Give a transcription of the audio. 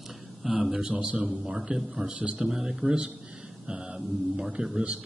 There's also market or systematic risk. Market risk.